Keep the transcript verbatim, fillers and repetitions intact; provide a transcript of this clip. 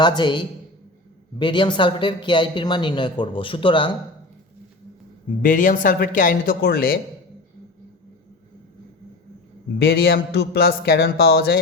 কাজেই বেরিয়াম সালফেটের কেআইপির মান নির্ণয় করব। সুতরাং বেরিয়াম সালফেটকে আয়নিত করলে barium two plus cation পাওয়া যায়।